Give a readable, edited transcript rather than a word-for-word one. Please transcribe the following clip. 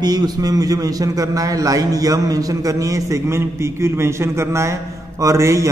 P उसमें मुझे mention करना है, line M mention करनी है, segment PQ mention करना है और रे।